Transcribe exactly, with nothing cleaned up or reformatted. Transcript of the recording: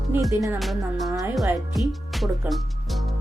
ഇനി ഇതിനെ നമ്മൾ നന്നായി വഴറ്റി കൊടുക്കണം.